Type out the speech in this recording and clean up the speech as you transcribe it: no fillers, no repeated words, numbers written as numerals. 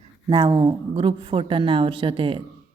ನಾವು ಗ್ರೂಪ್ ಫೋಟೋನ ಅವ್ರ ಜೊತೆ.